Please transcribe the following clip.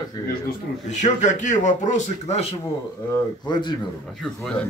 Еще какие вопросы к нашему к Владимиру? А что к Владимиру?